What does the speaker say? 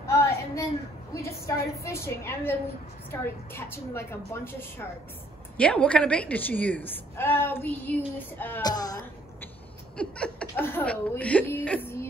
And then we just started fishing, and then we started catching like a bunch of sharks. Yeah, what kind of bait did you use? We used.